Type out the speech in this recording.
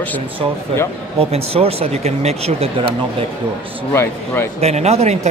Software, open source, that you can make sure that there are no backdoors. Right, right. Then another